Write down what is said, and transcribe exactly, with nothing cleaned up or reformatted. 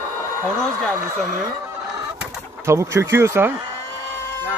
Horoz geldi sanıyor. Tavuk çöküyorsa.